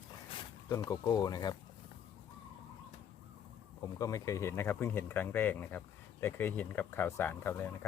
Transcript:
ต้นโกโก้นะครับ ผมก็ไม่เคยเห็นนะครับ เพิ่งเห็นครั้งแรกนะครับ แต่เคยเห็นกับข่าวสารเขาแล้วนะครับ